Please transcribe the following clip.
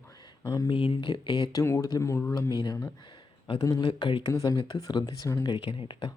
ആ മീനിൽ ഏറ്റവും കൂടുതൽ മുള്ളുള്ള മീനാണ്. അത് നിങ്ങൾ കഴിക്കുന്ന സമയത്ത് ശ്രദ്ധിച്ച് വേണം കഴിക്കാനായിട്ട് കേട്ടോ.